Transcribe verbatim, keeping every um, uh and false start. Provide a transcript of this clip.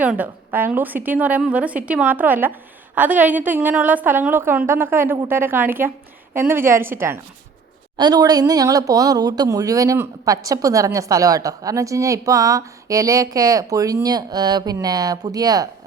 ഉണ്ട്. ബാംഗ്ലൂർ സിറ്റി എന്ന് പറയുമ്പോൾ വെറും സിറ്റി മാത്രമല്ല, അത് കഴിഞ്ഞിട്ട് ഇങ്ങനെയുള്ള സ്ഥലങ്ങളൊക്കെ ഉണ്ടെന്നൊക്കെ എന്റെ കൂട്ടുകാരെ കാണിക്കാം എന്ന് വിചാരിച്ചിട്ടാണ്. അതിന്റെ കൂടെ ഇന്ന് ഞങ്ങൾ പോകുന്ന റൂട്ട് മുഴുവനും പച്ചപ്പ് നിറഞ്ഞ സ്ഥലമാണ് കേട്ടോ. കാരണം വെച്ച് കഴിഞ്ഞാൽ ഇപ്പോൾ ആ ഇലയൊക്കെ പൊഴിഞ്ഞ് പിന്നെ പുതിയ.